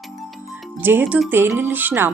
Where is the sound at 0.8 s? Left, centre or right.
Centre.